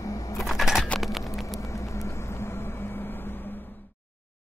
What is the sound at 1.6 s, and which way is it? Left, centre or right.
Vehicle, left.